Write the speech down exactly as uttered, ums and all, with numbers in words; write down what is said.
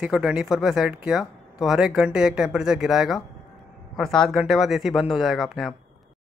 को twenty four पे set किया तो हर एक घंटे एक टेम्परेचर गिराएगा और सात घंटे बाद एसी बंद हो जाएगा अपने आप।